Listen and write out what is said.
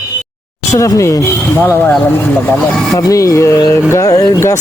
আছেন আপনি? ভালো ভাই, আলহামদুলিল্লাহ ভালো। আপনি গাছ।